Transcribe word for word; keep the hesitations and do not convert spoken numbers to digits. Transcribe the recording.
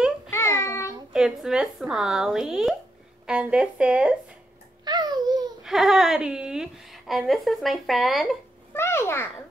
Hi. It's Miss Molly, and this is Hattie. Hattie, and this is my friend Maya.